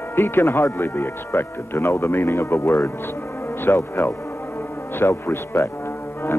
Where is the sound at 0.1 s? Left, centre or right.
Left.